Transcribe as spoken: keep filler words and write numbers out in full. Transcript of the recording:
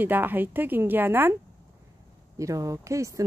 화이트 긴기아난 이렇게 있습니다.